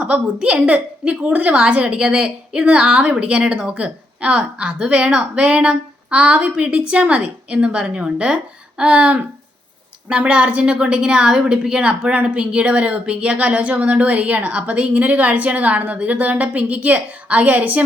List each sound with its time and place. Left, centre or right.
0.0 s a woman's voice: right